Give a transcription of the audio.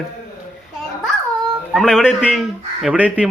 നമ്മൾ എവിടെ എത്തി? എവിടെ എത്തി?